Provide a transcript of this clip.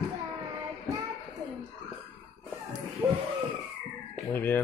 Muy bien.